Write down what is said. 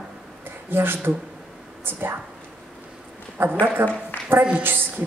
Я жду тебя. Однако пророческий.